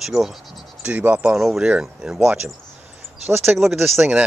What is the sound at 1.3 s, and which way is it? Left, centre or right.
Speech, centre.